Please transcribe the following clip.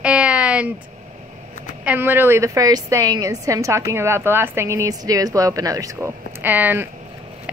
And literally the first thing is him talking about the last thing he needs to do is blow up another school. And